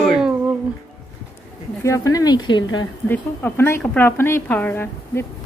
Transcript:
ये अपने में ही खेल रहा है, देखो अपना ही कपड़ा अपने ही फाड़ रहा है, देखो।